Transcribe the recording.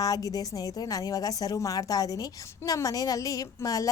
ಆಗಿದೆ ಸ್ನೇಹಿತರೆ. ನಾನಿವಾಗ ಸರ್ವ್ ಮಾಡ್ತಾ ಇದ್ದೀನಿ. ನಮ್ಮ ಮನೆಯಲ್ಲಿ.